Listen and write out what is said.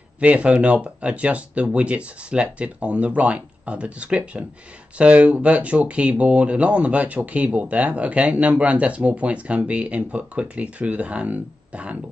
VFO knob, adjust the widgets selected on the right. Other description. So virtual keyboard, a lot on the virtual keyboard there. Okay, number and decimal points can be input quickly through the handle.